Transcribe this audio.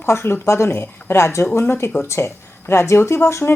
ফসল উৎপাদনে রাজ্য উন্নতি করছে। রাজ্যে অতিবর্ষণের।